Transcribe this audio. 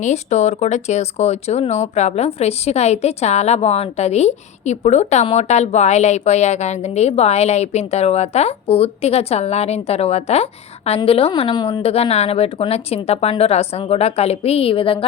Store కూడా చేసుకోవచ్చు, no problem. ఫ్రెష్గా అయితే చాలా బాగుంటుంది. ఇప్పుడు టమోటాలు బాయిల్ అయిపోయాయి కదండి. బాయిల్ అయిపోయిన తర్వాత పూర్తిగా చల్లారిన తర్వాత అందులో మనం ముందుగా నానబెట్టుకున్న చింతపండు రసం కూడా కలిపి ఈ విధంగా.